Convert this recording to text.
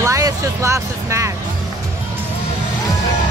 Elias just lost his match.